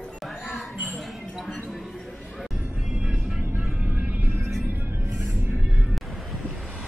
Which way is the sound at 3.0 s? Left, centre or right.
Centre.